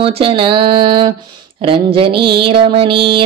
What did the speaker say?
Ranjani Ramani.